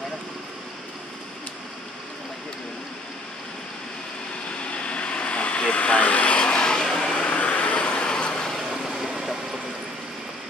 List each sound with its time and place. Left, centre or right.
4.5 s vehicle: left
7.2 s vehicle: left
8.7 s vehicle: centre